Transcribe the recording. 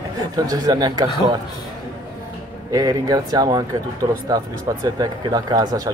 Non ci siamo neanche accorti. E ringraziamo anche tutto lo staff di Spazio Tech che da casa ci ha